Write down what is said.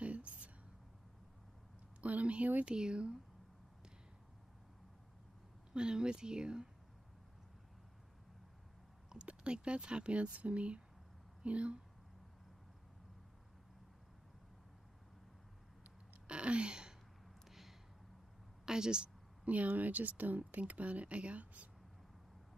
Because when I'm here with you, when I'm with you, like that's happiness for me, you know? I just, yeah, I just don't think about it, I guess.